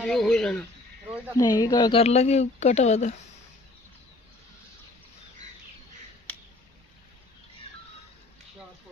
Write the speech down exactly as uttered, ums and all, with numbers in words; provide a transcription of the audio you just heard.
नेईं, कर लैगे घट्ट बद्ध।